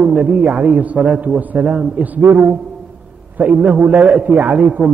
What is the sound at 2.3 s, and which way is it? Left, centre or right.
Speech, right.